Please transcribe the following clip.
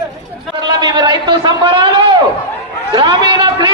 రైతు సంబరాలు గ్రామీణ.